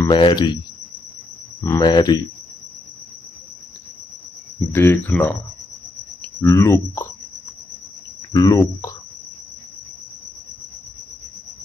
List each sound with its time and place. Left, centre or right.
0.0 s speech: centre
1.6 s speech: centre
4.7 s speech: centre
6.4 s speech: centre
8.3 s speech: centre